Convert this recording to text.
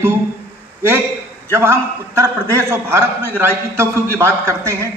एक जब हम उत्तर प्रदेश और भारत में राजनीतिज्ञों की बात करते हैं।